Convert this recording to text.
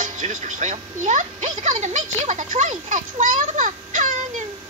Sinister Sam? Yep, he's coming to meet you at the train at 12 o'clock. High noon.